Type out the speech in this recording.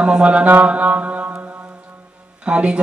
मौलाना आली।